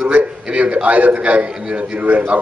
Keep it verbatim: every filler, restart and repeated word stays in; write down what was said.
එමියුගේ ආයතකයන් එමියුන දිරුවේ.